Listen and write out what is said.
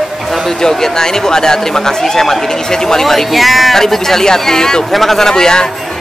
Sambil joget. Nah, ini Bu ada terima kasih, saya Mat Kiding, isinya cuma 5.000. Ntar Ibu bisa lihat di YouTube. Saya makan sana Bu ya.